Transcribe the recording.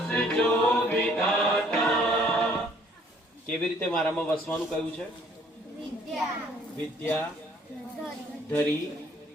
કેવી રીતે મારામાં વસવાનું કહ્યું છે? વિદ્યા ધરી.